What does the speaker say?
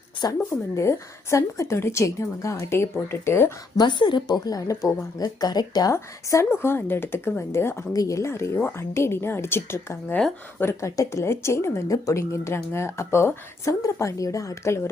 சண்முகம் வந்து சண்முகத்தோட செயினை அவங்க ஆட்டையை போட்டுட்டு பஸ் ஏற போகலான்னு போவாங்க. கரெக்டாக சண்முகம் அந்த இடத்துக்கு வந்து அவங்க எல்லாரையும் அடி அடின்னு அடிச்சிட்டு இருக்காங்க. ஒரு கட்டத்தில் செயினை வந்து பிடுங்கின்றாங்க. அப்போது சவுந்தரபாண்டியோட ஆட்கள்.